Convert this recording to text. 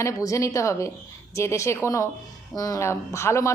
বুঝে নিতে হবে যে দেশে কোনো ভালো মানুষ।